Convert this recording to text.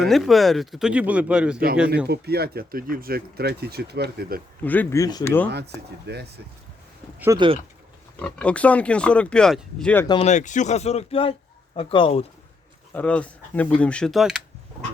Не первістки. Тоді були первістки, як я зняв. Да, вони по 5, а тоді вже третій, четвертий, так Вже більше, да? 12, і 10. Що ти? Оксанкін 45. Чи як там вона, Ксюха 45, акаут. Раз не будемо считати.